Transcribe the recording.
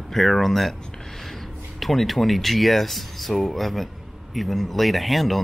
Repair on that 2020 GS, so I haven't even laid a hand on.